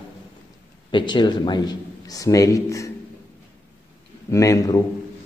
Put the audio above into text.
Pe cel mai smerit membru.